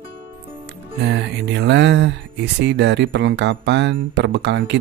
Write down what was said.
Nah, inilah isi dari perlengkapan perbekalan kita.